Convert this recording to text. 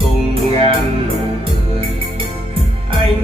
Cùng ngàn nụ cười. Anh.